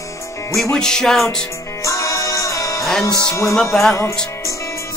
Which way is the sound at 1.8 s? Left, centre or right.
Left.